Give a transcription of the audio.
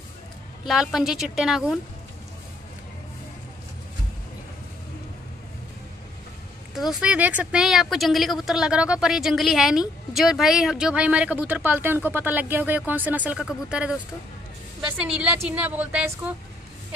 लाल पंजे, चिट्टे नाखून। तो दोस्तों ये देख सकते हैं, ये आपको जंगली कबूतर लग रहा होगा, पर ये जंगली है नहीं। जो भाई हमारे कबूतर पालते हैं उनको पता लग गया होगा ये कौन से नस्ल का कबूतर है दोस्तों। वैसे नीला चीना बोलता है इसको।